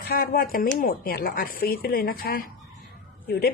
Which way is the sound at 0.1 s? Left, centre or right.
Left.